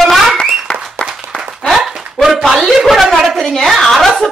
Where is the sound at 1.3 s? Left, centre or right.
Left.